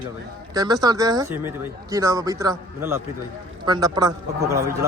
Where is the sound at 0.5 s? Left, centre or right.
Centre.